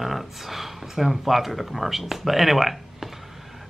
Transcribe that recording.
Minutes. So I can fly through the commercials. But anyway.